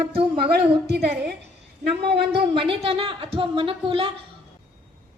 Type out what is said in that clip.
ಮತ್ತು ಮಗಳು ಹುಟ್ಟಿದರೆ ನಮ್ಮ ಒಂದು ಮನೆತನ ಅಥವಾ ಮನಕುಲ.